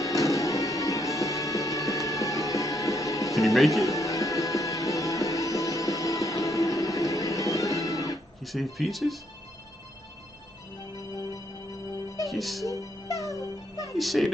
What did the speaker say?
Can he make it? He saved Peaches? He saved